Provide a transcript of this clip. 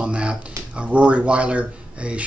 On that. Rory Weiler, a